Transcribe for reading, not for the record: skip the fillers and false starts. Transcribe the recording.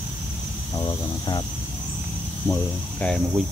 Ôh, kơ ma sat. Mơ ke ma wih.